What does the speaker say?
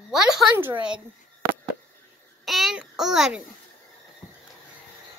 111.